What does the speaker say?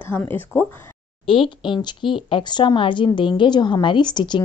हम इसको 1 इंच की एक्स्ट्रा मार्जिन देंगे जो हमारी स्टिचिंग।